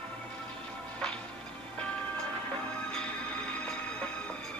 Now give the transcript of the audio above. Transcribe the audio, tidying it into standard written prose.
(no speech)